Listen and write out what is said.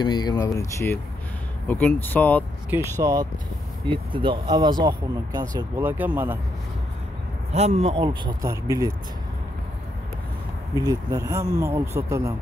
2021-yil. Bugun soat kech soat 7da Avaz Oxunning konsert bo'lar ekan mana. Hamma olib sotar bilet. Biletlar hamma olib sotarlar.